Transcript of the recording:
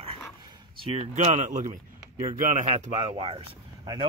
So you're gonna, look at me, you're gonna have to buy the wires. I know.